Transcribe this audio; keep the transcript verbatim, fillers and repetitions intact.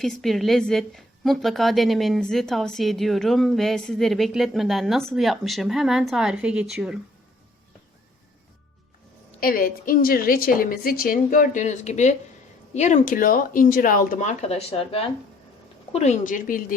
Nefis bir lezzet. Mutlaka denemenizi tavsiye ediyorum ve sizleri bekletmeden nasıl yapmışım hemen tarife geçiyorum. Evet, incir reçelimiz için gördüğünüz gibi yarım kilo incir aldım arkadaşlar ben. Kuru incir bildiğiniz.